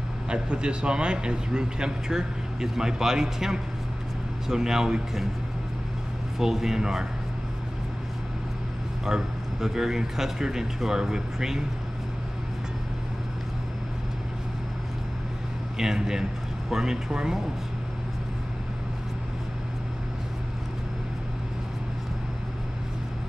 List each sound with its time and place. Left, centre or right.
0.3 s a man's voice: right
6.3 s speech: centre
9.0 s speech: centre
15.8 s speech: centre